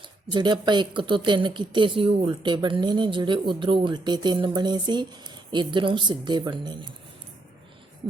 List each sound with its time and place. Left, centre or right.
0.3 s a woman's voice: centre